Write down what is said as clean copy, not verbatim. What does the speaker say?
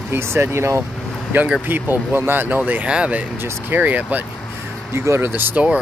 He said, you know, younger people will not know they have it and just carry it, but you go to the store.